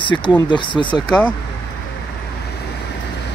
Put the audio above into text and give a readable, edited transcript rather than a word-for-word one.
Секундах свысока.